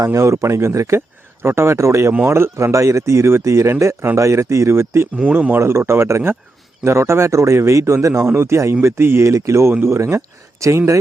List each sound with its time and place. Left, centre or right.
0.0 s speech: right
5.1 s speech: centre
5.5 s speech: right